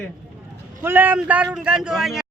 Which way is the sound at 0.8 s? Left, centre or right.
Right.